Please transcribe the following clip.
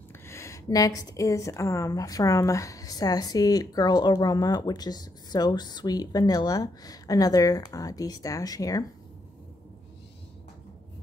Next is from Sassy Girl Aroma, which is So Sweet Vanilla. Another destash here.